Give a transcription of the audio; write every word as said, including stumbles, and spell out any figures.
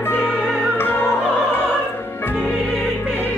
Dear Lord, lead me.